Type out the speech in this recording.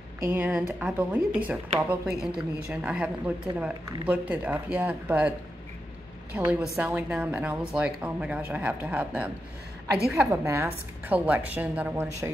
And I believe these are probably Indonesian. I haven't looked it up yet, but Kelly was selling them and I was like, oh my gosh, I have to have them. I do have a mask collection that I want to show you.